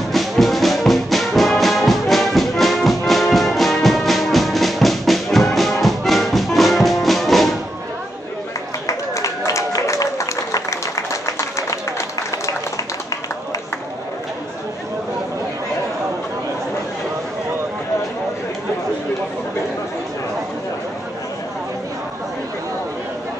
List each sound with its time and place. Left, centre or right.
0.1 s music: centre
8.8 s applause: left